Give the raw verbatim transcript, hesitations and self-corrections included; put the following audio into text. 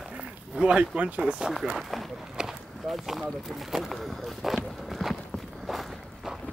Была и кончилась, сука. Дальше надо через озеро пройти.